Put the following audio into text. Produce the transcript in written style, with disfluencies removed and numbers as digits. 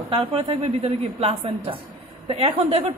তারপরে থাকবে ভিতরে কি প্লাসেন্টা। তো এখন দেখো।